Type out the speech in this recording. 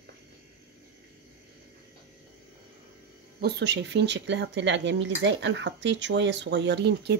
بصوا شايفين شكلها طلع جميل إزاي. أنا حطيت شوية صغيرين كده.